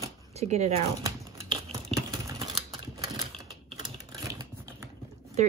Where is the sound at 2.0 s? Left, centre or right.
Centre.